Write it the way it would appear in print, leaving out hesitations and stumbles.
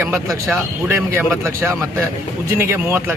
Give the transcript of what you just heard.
80 ಲಕ್ಷ, ಗುಡೇಮ್ಗೆ 80 ಲಕ್ಷ ಮತ್ತು ಉಜ್ಜಿನಿಗೆ 30 ಲಕ್ಷ.